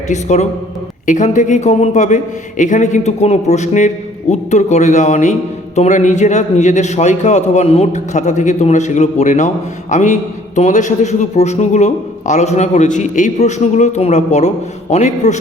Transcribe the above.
Practice করো, এখান থেকেই কমন পাবে। এখানে কিন্তু কোনো প্রশ্নের উত্তর করে দেওয়া নেই, তোমরা নিজেরা নিজেদের সহায়িকা অথবা নোট খাতা থেকে তোমরা সেগুলো পড়ে নাও। আমি তোমাদের সাথে শুধু প্রশ্নগুলো আলোচনা করেছি, এই প্রশ্নগুলো তোমরা পড়ো। অনেক প্রশ্ন।